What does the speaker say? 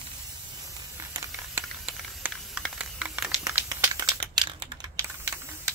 (no speech)